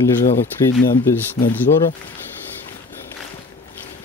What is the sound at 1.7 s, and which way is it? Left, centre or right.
Speech, left.